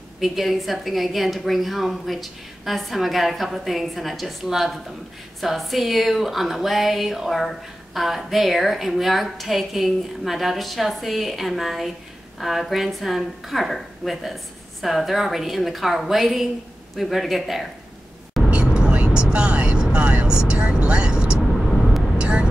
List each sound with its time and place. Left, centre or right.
0.2 s speech: centre
18.5 s vehicle: centre
21.4 s vehicle: centre
22.2 s vehicle: centre